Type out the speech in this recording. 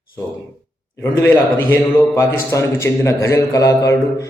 so 2015లో పాకిస్తాన్కు చెందిన గజల్ కళాకారుడు